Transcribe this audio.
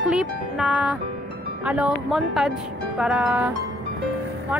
Clip na ano, montage para.